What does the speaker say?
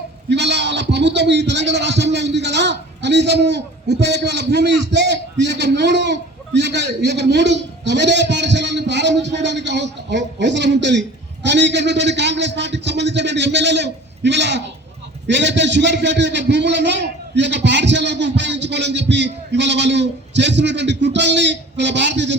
ఇవాళ వాళ్ళ ప్రభుత్వం ఈ తెలంగాణ రాష్ట్రంలో ఉంది కదా, కనీసము 30 ఎకరాల భూమి ఇస్తే ఈ యొక్క మూడు నవోదయ పాఠశాలలను ప్రారంభించుకోవడానికి అవసరం ఉంటుంది. కానీ ఇక్కడ ఉన్నటువంటి కాంగ్రెస్ పార్టీకి సంబంధించినటువంటి ఎమ్మెల్యేలు ఇవాళ ఏదైతే షుగర్ ఫ్యాక్టరీ యొక్క భూములను ఈ యొక్క పాఠశాలకు ఉపయోగించుకోవాలని చెప్పి ఇవాళ వాళ్ళు చేస్తున్నటువంటి కుట్రల్ని ఇవాళ భారతీయ జనతా